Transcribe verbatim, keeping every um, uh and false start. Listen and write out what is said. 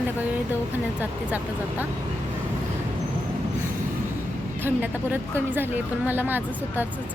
संध्याकाळी दवाखान्यात जाते. जाता जाता थंडी आता परत कमी झाली आहे, पण मला माझं स्वतःचंच.